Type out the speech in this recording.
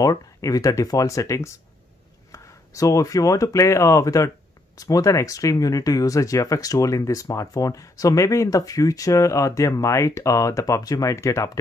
With the default settings. So if you want to play with a smooth and extreme, you need to use a GFX tool in this smartphone. So maybe in the future the PUBG might get updated.